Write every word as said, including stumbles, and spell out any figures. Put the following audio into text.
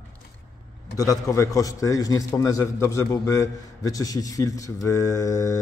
Dodatkowe koszty. Już nie wspomnę, że dobrze byłoby wyczyścić filtr w